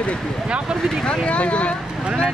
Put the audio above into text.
यहाँ पर भी देखिए। Thank you ma'am.